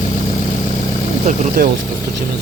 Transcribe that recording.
Ну, це крутилось просто чимось.